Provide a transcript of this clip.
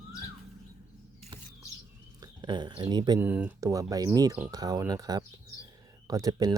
อันนี้เป็นตัวใบมีดของเขานะครับ ก็จะเป็น